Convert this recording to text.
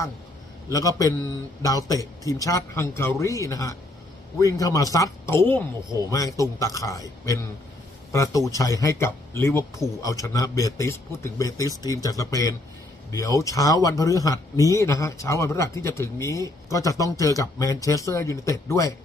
แล้วก็เป็นดาวเตะทีมชาติฮังการีนะฮะ วิ่งเข้ามาซัดตูมโอ้โห แม่งตุงตะข่าย เป็น ประตูชัยให้กับลิเวอร์พูลเอาชนะเบติส พูดถึงเบติสทีมจากสเปน เดี๋ยวเช้าวันพฤหัสนี้นะฮะ เช้าวันพฤหัสที่จะถึงนี้ก็จะต้องเจอกับแมนเชสเตอร์ยูไนเต็ดด้วย